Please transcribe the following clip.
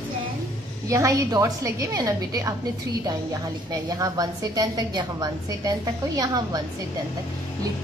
यहाँ ये डॉट्स लगे हुए हैं ना बेटे, आपने 3 टाइम यहाँ लिखना है। यहाँ 1 से 10 तक, यहाँ 1 से 10 तक और यहाँ 1 से 10 तक लिख।